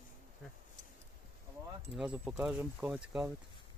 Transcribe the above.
Зразу покажемо, кого цікавить.